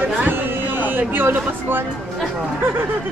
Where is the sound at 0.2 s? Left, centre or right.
Right.